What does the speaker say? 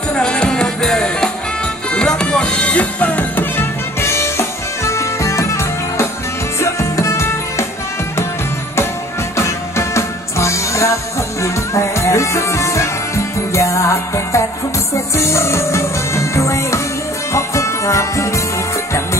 เสนอในผลงานเพลง รักหมดยิ้มไป ฉันรักคนยิ้มแป้น อยากเป็นแฟนคุณเสียจริง ด้วย ของคุณงามยิ่งดัง